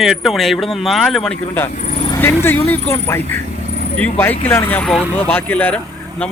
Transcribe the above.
8 മണിയായി. ഇവിടുന്ന് 4 മണിക്കൂറുണ്ട്. എന്റെ യൂണിക്കോൺ ബൈക്ക്, ഈ ബൈക്കിലാണ് ഞാൻ പോകുന്നത്. ബാക്കി എല്ലാവരും.